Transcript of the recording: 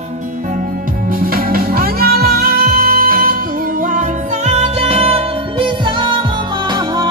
Hanyalah Tuhan saja bisa memahami.